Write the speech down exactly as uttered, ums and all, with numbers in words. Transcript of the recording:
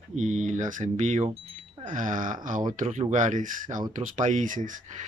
y las envío a, a otros lugares, a otros países.